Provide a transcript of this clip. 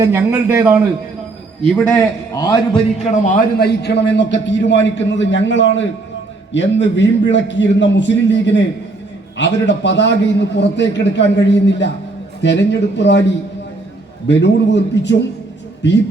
ഞങ്ങളുടേതാണ്, ഇവിടെ ആര് ഭരിക്കണം ആര് നയിക്കണം എന്നൊക്കെ തീരുമാനിക്കുന്നത് ഞങ്ങളാണ് എന്ന് വീമ്പിളക്കിയിരുന്ന മുസ്ലിം ലീഗിന് അവരുടെ പതാക ഇന്ന് പുറത്തേക്കെടുക്കാൻ കഴിയുന്നില്ല. തെരഞ്ഞെടുപ്പ് റാലി ബലൂൺ വീർപ്പിച്ചും പി.